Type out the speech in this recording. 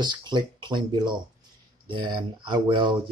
Just click link below. Then I will.